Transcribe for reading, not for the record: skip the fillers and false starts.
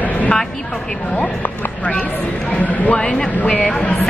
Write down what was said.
Ahi poke bowl with rice, one with